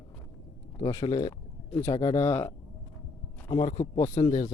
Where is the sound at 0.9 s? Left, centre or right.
Centre.